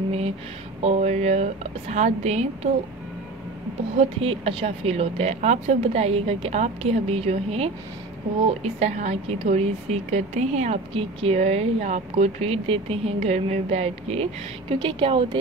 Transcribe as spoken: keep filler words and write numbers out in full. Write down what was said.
में और साथ दें तो बहुत ही अच्छा फील होता है। आप सब बताइएगा कि आपके हबी जो हैं वो इस तरह की थोड़ी सी करते हैं आपकी केयर या आपको ट्रीट देते हैं घर में बैठ के, क्योंकि क्या होता है।